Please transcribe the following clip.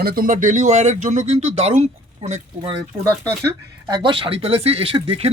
মানে তোমরা ডেলি ওয়্যারের জন্য কিন্তু দারুণ অনেক মানে প্রোডাক্ট আছে। একবার শাড়ি প্যালেসে এসে দেখে।